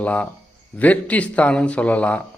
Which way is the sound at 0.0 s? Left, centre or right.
Centre.